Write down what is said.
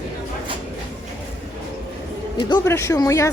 І добре, що моя.